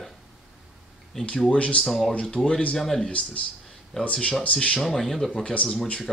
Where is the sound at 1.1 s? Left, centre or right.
Centre.